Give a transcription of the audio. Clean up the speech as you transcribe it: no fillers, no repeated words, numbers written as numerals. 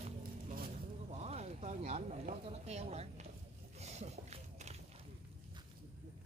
Rồi không có bỏ tơ nhện rồi vô cho nó keo lại.